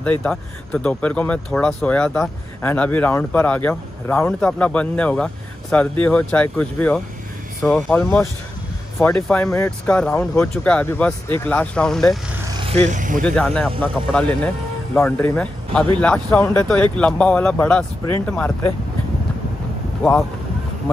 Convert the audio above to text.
ही था, तो दोपहर को मैं थोड़ा सोया था एंड अभी राउंड पर आ गया हूँ। राउंड तो अपना बंद नहीं होगा, सर्दी हो चाहे कुछ भी हो। So almost 45 minutes का राउंड हो चुका है, अभी बस एक लास्ट राउंड है, फिर मुझे जाना है अपना कपड़ा लेने लॉन्ड्री में। अभी लास्ट राउंड है तो एक लंबा वाला बड़ा स्प्रिंट मारते। वाह।